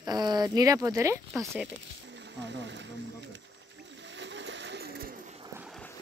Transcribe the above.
ନିରାପଦରେ ଭସାଇବେ।